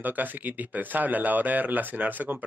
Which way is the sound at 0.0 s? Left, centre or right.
Right.